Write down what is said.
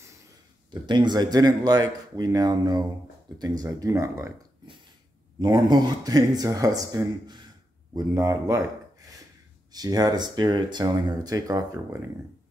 The things I didn't like, we now know the things I do not like. Normal things a husband would not like. She had a spirit telling her, take off your wedding ring.